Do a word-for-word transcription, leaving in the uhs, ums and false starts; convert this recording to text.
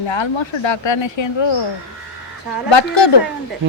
Almost doctor అనేసిండ్రు బతకదు.